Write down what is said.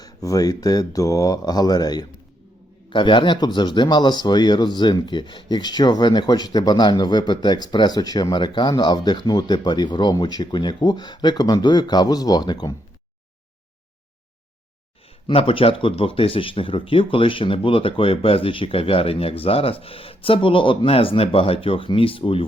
Вийти до галереї. Кав'ярня тут завжди мала свої родзинки. Якщо ви не хочете банально випити експресо чи американо, а вдихнути парів рому чи коньяку, рекомендую каву з вогником. На початку 2000-х років, коли ще не було такої безлічі кав'ярень, як зараз, це було одне з небагатьох місць у Львові.